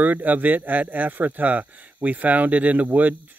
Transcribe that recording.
Heard of it at Ephratah. We found it in the wood.